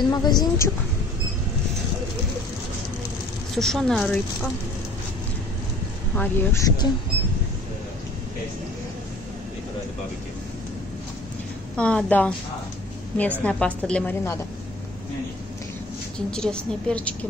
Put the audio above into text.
Магазинчик. Сушеная рыбка. Орешки. А, да. Местная паста для маринада. Эти интересные перчики.